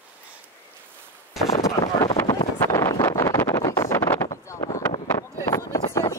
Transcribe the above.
关键是我们在时空，你知道吧？我们说你只有。